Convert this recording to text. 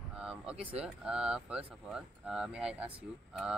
Okay, sir. First of all, may I ask you,